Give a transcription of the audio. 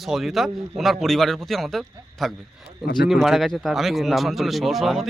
সহযোগিতা ওনার পরিবারের প্রতি আমাদের থাকবে। যিনি মারা গেছে তার কি আমি কুমোর অঞ্চলের নাম পরিচয় কিছু? সহসভাপতি।